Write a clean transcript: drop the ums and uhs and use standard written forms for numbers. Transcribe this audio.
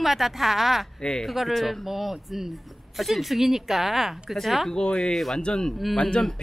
마다 다 그거를 네, 그쵸. 뭐 추진 중이니까 그죠? 사실 그거에 완전.